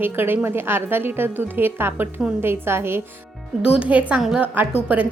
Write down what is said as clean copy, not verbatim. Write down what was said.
कढईमध्ये अर्धा लिटर दूध हे तापत ठेवून द्यायचं आहे. दूध हे चांगलं आटूपर्यंत.